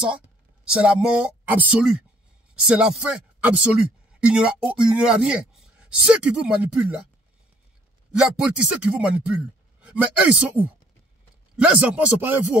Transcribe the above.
Ça, c'est la mort absolue. C'est la fin absolue. Il n'y aura rien. Ceux qui vous manipulent là, les politiciens qui vous manipulent, mais eux, ils sont où? Les enfants sont pas avec vous.